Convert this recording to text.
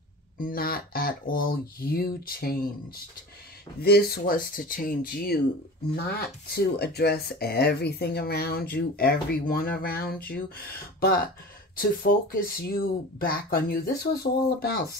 Not at all. You changed. This was to change you, not to address everything around you, everyone around you, but to focus you back on you. This was all about